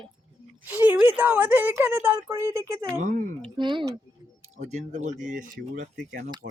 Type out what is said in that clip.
শিবই তো আমাদের এখানে দাঁড় করিয়ে রেখেছে। ওই জন্য তো বলছি যে শিবরাত্রি কেন করে।